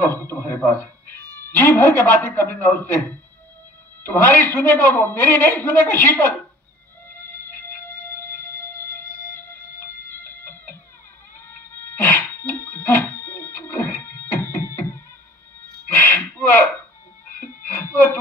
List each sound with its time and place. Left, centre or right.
0.0 s a man's voice: left
4.0 s a man's voice: left
7.2 s music: left
11.3 s cat: left
12.4 s a sound: left
17.4 s music: left